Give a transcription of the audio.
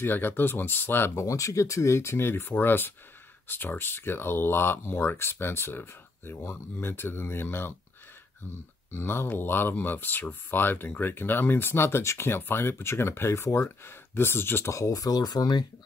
I got those ones slabbed, but once you get to the 1884S, it starts to get a lot more expensive. They weren't minted in the amount, and not a lot of them have survived in great condition. I mean, it's not that you can't find it, but you're going to pay for it. This is just a hole filler for me.